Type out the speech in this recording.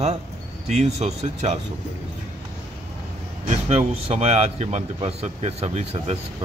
था 300 से 400 करोड़, जिसमें उस समय आज के मंत्रिपरिषद के सभी सदस्य।